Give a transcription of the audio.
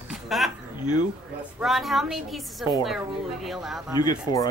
You? Ron, how many pieces of flair will we be allowed on? You get 4.